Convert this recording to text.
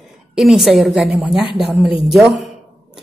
Ini sayur ganemonya, daun melinjo.